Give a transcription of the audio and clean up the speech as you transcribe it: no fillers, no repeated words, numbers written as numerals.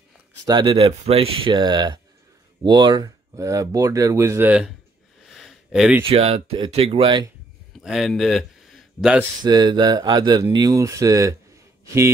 Started a fresh war border with Eritrea, Tigray, and that's the other news. He